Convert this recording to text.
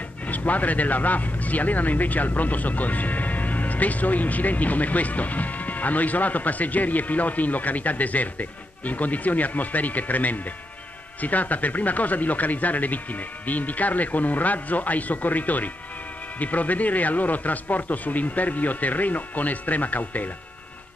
Squadre della RAF si allenano invece al pronto soccorso. Spesso incidenti come questo hanno isolato passeggeri e piloti in località deserte, in condizioni atmosferiche tremende. Si tratta per prima cosa di localizzare le vittime, di indicarle con un razzo ai soccorritori, di provvedere al loro trasporto sull'impervio terreno con estrema cautela.